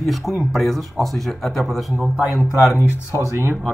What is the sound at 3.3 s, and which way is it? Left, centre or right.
Speech, right.